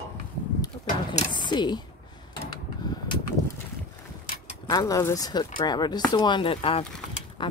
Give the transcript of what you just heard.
Hope y'all can see. I love this hook grabber. This is the one that I